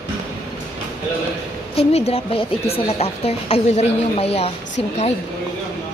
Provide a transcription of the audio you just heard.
Can we drop by at Etisalat after? I will renew my SIM card.